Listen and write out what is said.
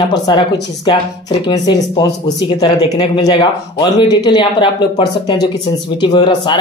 यहाँ पर सारा कुछ इसका फ्रीक्वेंसी रिस्पॉन्स उसी की तरह देखने को मिल जाएगा। और भी डिटेल यहाँ पर आप लोग पढ़ सकते हैं, जो कि सेंसिटिविटी वगैरह सारा।